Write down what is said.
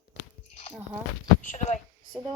Ага. Все, давай. Все, давай.